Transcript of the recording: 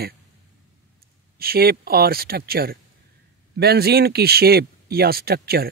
Shape और structure. Benzene की shape या स्ट्रक्चर।